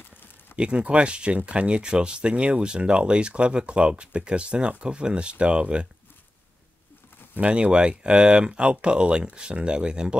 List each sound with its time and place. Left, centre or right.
0.6 s speech: right
7.3 s speech: right